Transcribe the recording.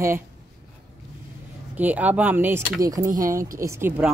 है कि अब हमने इसकी देखनी है कि इसकी ब्राउन।